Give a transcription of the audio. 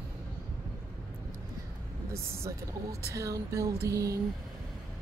This is like an old town building.